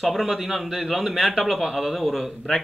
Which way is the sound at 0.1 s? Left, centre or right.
Centre.